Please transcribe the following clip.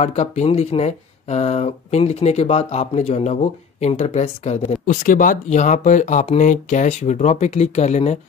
Card का pin लिखना है। पिन लिखने के बाद आपने जो है ना वो इंटर प्रेस कर देना। उसके बाद यहाँ पर आपने कैश विड्रॉ पे क्लिक कर लेना है।